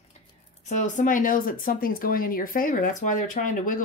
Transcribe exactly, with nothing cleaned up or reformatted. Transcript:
So somebody knows that something's going into your favor. That's why they're trying to wiggle.